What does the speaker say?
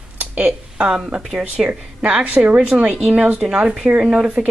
It appears here. Now, actually, originally, emails do not appear in notifications.